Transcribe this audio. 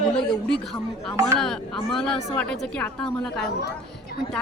मुलं एवढी घाम, आम्हाला असं वाटायचं की आता आम्हाला काय होतं, पण त्या.